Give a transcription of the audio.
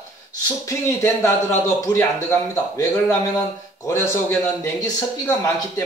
수평이 된다 하더라도 불이 안 들어갑니다. 왜 그러냐면은 고래 속에는 냉기 습기가 많기 때문에.